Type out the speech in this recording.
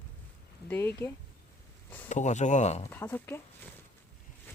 네 개? 더 가져가. 다섯 개?